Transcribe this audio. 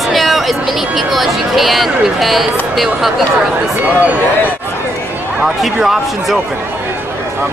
Know as many people as you can because they will help you throughout the school. Keep your options open.